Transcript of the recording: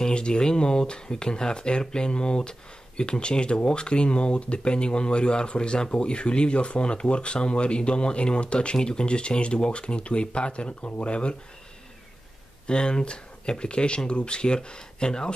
Change the ring mode, you can have airplane mode, you can change the lock screen mode depending on where you are. For example, if you leave your phone at work somewhere, you don't want anyone touching it, you can just change the lock screen to a pattern or whatever. And application groups here. And also